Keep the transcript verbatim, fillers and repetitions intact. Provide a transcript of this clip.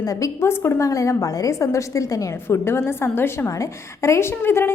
Big boss കുടുംബങ്ങളെല്ലാം വളരെ സന്തോഷത്തിൽ തന്നെയാണ്. ഫുഡ് വന്ന സന്തോഷമാണ്. റേഷൻ വിതരണം.